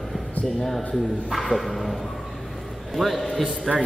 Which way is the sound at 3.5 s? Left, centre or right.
Centre.